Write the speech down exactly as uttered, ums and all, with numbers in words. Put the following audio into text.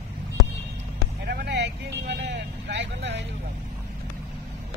এটা মানে একদিন মানে ট্রাই করলে হয়ে যাবে।